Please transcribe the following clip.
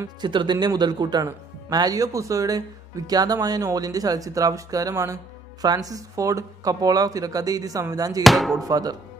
ചിത്രത്തിന്റെ മുതൽക്കൂട്ടാണ്. മാരിയോ പുസോയുടെ വിഖ്യാതമായ നോവലിന്റെ ചലച്ചിത്രാവിഷ്കാരമാണ് ഫ്രാൻസിസ് ഫോർഡ് കപ്പോള തിരക്കഥ എഴുതി സംവിധാനം ചെയ്ത ഗോഡ്ഫാദർ.